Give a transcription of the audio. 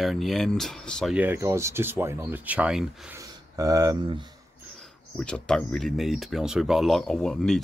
In the end. So yeah, guys, just waiting on the chain, which I don't really need, to be honest with you, but I need.